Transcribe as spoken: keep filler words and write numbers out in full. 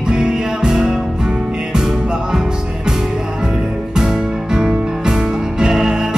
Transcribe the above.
Yellow in a box in the attic. I never.